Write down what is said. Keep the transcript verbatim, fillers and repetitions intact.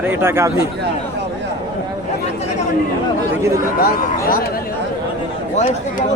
এটা গাভী। দেখি দেখি।